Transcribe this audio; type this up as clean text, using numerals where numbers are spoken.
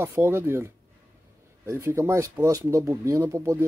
A folga dele. Aí fica mais próximo da bobina para poder